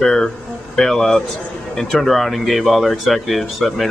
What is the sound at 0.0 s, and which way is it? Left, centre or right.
Speech, centre.